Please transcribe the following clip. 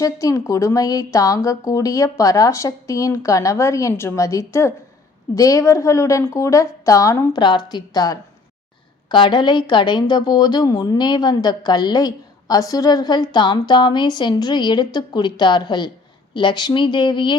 விஷத்தின் கொடுமையை தாங்கக்கூடிய பராசக்தியின் கணவர் என்று மதித்து தேவர்களுடன் கூட தானும் பிரார்த்தித்தார். கடலை கடைந்தபோது முன்னே வந்த கல்லை அசுரர்கள் தாம் தாமே சென்று எடுத்துக் குடித்தார்கள். லக்ஷ்மி தேவியை.